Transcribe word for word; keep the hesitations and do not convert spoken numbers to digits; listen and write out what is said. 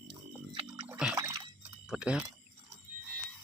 ปลดครับ